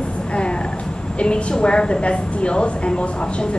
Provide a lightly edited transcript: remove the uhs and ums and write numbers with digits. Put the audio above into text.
It makes you aware of the best deals and most options.